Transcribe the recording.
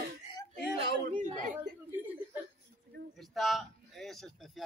Y la última. Esta es especial.